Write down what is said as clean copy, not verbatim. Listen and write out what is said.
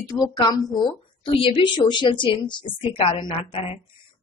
वो कम हो, तो ये भी सोशल चेंज इसके कारण आता है।